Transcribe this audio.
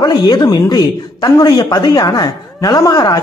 கவலை ஏதுமின்றி தன்னுடைய பதியான நளமகாராஜ.